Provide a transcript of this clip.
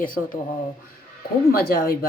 બેસો તો ખૂબ મજા આવે.